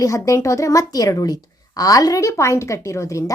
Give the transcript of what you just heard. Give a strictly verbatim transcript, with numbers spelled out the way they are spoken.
ಹದಿನೆಂಟು ಹೋದರೆ ಮತ್ತೆ ಎರಡು ಉಳೀತು. Already point ಕಟ್ಟಿರೋದ್ರಿಂದ.